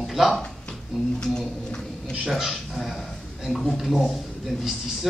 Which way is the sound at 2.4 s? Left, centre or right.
Centre.